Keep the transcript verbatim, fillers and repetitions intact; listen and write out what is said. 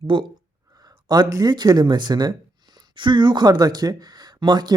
Bu adliye kelimesini şu yukarıdaki mahkeme.